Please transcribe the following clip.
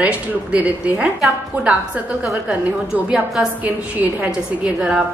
Fresh look दे देते हैं। आपको dark circle cover करने हो, जो भी आपका स्किन शेड है, जैसे कि अगर आप